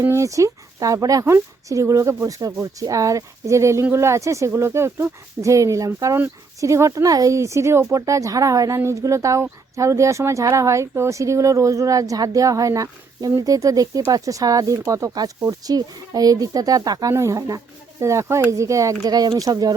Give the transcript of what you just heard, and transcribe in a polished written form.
নিয়েছি, তারপরে এখন সিঁড়িগুলোকে পরিষ্কার করছি। আর এই যে রেলিংগুলো আছে সেগুলোকে একটু ঝেড়ে নিলাম, কারণ সিঁড়িঘরটা না, এই সিঁড়ির ওপরটা ঝাড়া হয় না, নিচগুলো তাও ঝাড়ু দেওয়ার সময় ঝাড়া হয়, তো সিঁড়িগুলো রোজ রোজ আর ঝাড় দেওয়া হয় না। এমনিতেই তো দেখতেই পাচ্ছ সারাদিন কত কাজ করছি, এই দিকটাতে আর তাকানোই হয় না। তো দেখো এইদিকে এক জায়গায় আমি সব জড়ো।